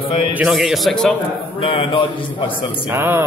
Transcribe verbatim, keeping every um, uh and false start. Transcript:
Do you not get your six up? No, not using Celestine. Ah.